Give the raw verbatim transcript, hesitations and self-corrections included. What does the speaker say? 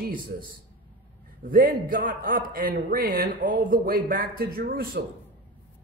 Jesus, then got up and ran all the way back to Jerusalem.